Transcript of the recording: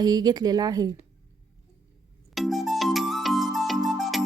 घेतलेला आहे.